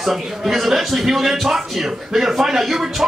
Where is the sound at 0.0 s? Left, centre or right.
Centre.